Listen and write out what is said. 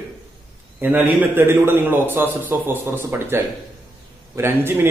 എന്നാൽ ഈ മെത്തേഡിലൂടെ നിങ്ങൾ oxo acids of phosphorus പഠിച്ചാൽ ഒരു 5 മിനിറ്റ്.